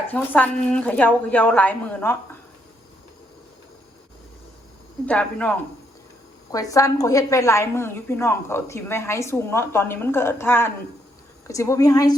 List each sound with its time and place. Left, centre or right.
0.1 s a woman's voice: centre
5.0 s a woman's voice: centre